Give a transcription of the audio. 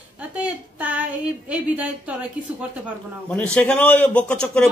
তাতে তা এই বিদায় তোরা কিছু করতে পারবো না। মানে সেখানেও বক্কা চক্করে।